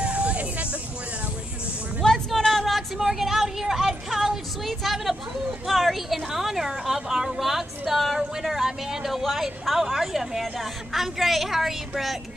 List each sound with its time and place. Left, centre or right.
0.0 s vehicle: right
2.0 s a sound: centre
5.7 s a woman's voice: centre